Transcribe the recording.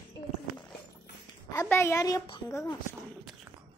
अबे यार ये पंखा कहाँ से ऑन होता?